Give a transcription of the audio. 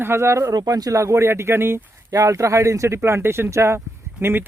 1000 रोपांची लागवड या ठिकाणी या ultra high density प्लांटेशनच्या निमित्त.